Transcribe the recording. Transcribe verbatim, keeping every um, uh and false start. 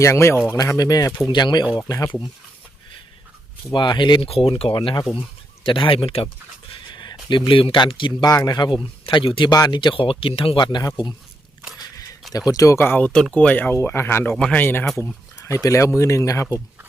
ยังไม่ออกนะครับแม่แม่ๆพุงยังไม่ออกนะครับผม ว่าให้เล่นโคลนก่อนนะครับผมจะได้เหมือนกับ ลืมลืมการกินบ้างนะครับผมถ้าอยู่ที่บ้านนี่จะขอกินทั้งวันนะครับผม แต่คนโจ้ก็เอาต้นกล้วยเอาอาหารออกมาให้นะครับผมให้ไปแล้วมื้อนึงนะครับผม